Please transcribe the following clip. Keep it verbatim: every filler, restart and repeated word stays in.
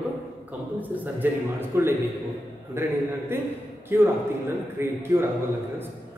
Compulsory surgery ಮಾಡಿಸ್ಕೊಳ್ಳೇಬೇಕು. ಅಂದರೆ ಏನಾಗುತ್ತೆ, cure ಆಗ್ತಿಲ್ಲ, ಕ್ರೀ ಕ್ಯೂರ್ ಆಗೋಲ್ಲ.